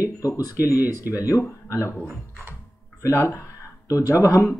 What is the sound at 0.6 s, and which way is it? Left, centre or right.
Speech, right.